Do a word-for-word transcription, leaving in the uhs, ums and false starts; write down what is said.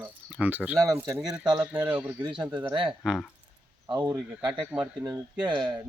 ಹಾಂ ಸರ್. ಇಲ್ಲ, ನಮ್ಮ ಚನ್ನಗಿರಿ ತಾಲೂಕಿನವರೇ ಒಬ್ರು ಗಿರೀಶ್ ಅಂತ ಇದ್ದಾರೆ, ಹಾಂ. ಅವರಿಗೆ ಕಾಂಟ್ಯಾಕ್ಟ್ ಮಾಡ್ತೀನಿ ಅನ್ನೋದಕ್ಕೆ.